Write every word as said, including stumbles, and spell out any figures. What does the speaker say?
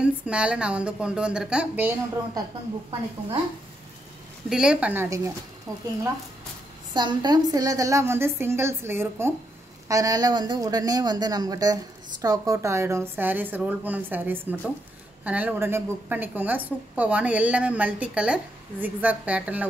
மேலே நான் வந்து கொண்டு வந்திருக்கேன். வேணுன்றவங்க டக்குன்னு புக் பண்ணிக்கோங்க, டிலே பண்ணாதீங்க, ஓகேங்களா? சம்டைம்ஸ் சிலதெல்லாம் வந்து சிங்கிள்ஸில் இருக்கும், அதனால் வந்து உடனே வந்து நம்மக்கிட்ட ஸ்டாக் அவுட் ஆகிடும் சாரீஸ், ரோல் பூனம் சாரீஸ் மட்டும். அதனால் உடனே புக் பண்ணிக்கோங்க. சூப்பரான எல்லாமே multi colour zigzag பேட்டர்னில்.